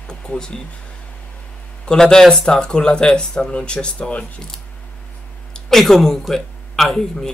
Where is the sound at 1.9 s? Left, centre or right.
Centre.